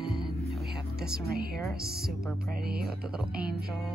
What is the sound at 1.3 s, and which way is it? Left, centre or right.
Speech, right.